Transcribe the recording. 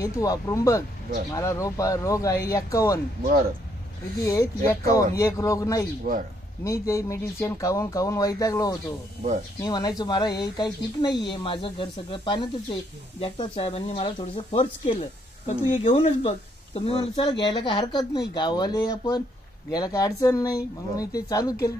हे तू वापरून बघ. मला रोग आहे 51. किती आहे? 51. एक रोग नाही. मी ते मेडिसिन खाऊन खाऊन वैतागलो होतो. मी म्हणायचो मला हे काही ठीक नाहीये, माझं घर सगळं पाण्यातच आहे. जगताप साहेबांनी मला थोडंसं फोर्स केलं का तू हे घेऊनच बघ. तर मी म्हणलं चला घ्यायला काय हरकत नाही, गाववाले आपण, घ्यायला काय अडचण नाही. मग मी ते चालू केलं.